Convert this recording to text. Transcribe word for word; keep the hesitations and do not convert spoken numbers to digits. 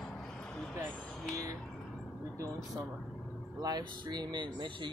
We back here. We're doing some live streaming. Make sure you